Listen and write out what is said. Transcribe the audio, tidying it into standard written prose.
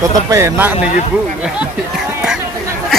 Tetep enak nih, Ibu.